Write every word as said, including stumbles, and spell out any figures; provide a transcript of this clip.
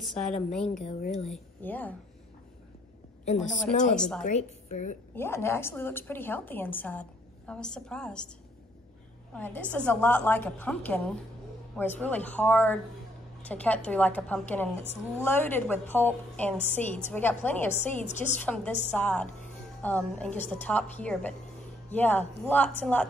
Inside a mango, really. Yeah. And the smell of the like. Grapefruit. Yeah, and it actually looks pretty healthy inside. I was surprised. All right, this is a lot like a pumpkin, where it's really hard to cut through like a pumpkin, and it's loaded with pulp and seeds. We got plenty of seeds just from this side, um, and just the top here. But yeah, lots and lots.